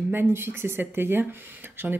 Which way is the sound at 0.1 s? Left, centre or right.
Right.